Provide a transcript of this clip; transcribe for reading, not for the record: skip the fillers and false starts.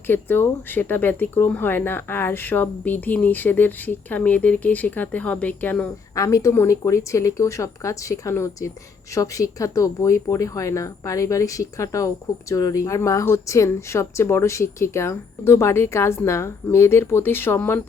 ক্ষেত্রেও সেটা ব্যতিক্রম হয় না। আর সব বিধি নিষেধের শিক্ষা মেয়েদেরকেই শেখাতে হবে কেন? আমি তো মনে করি ছেলেকেও সব কাজ শেখানো উচিত। সব শিক্ষা তো বই পড়ে হয় না, পারিবারিক শিক্ষাটাও খুব জরুরি। আর মা হচ্ছেন সবচেয়ে বড় শিক্ষিকা। শুধু বাড়ির কাজ না, মেয়েদের প্রতি সম্মান।